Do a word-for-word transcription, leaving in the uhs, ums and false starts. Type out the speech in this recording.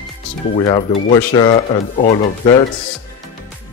So we have the washer and all of that.